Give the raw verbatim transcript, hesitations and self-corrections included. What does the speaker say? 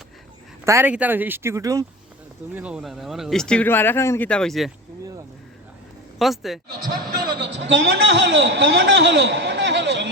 তাইরে কিতা কইছে? ইষ্টি কুটুম। তুমি হও না আমার। ইষ্টি কুটুম আর এখন কিতা কইছে? তুমিও জানো। হস্তে। কমন হলো, কমন হলো।